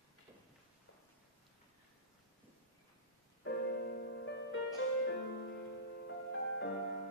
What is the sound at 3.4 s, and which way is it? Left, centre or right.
Music, left.